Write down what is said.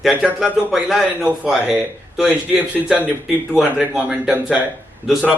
त्याच्यातला जो पहिला NFO आहे तो HDFCचा निफ्टी 200 मोमेंटमचा आहे. दुसरा.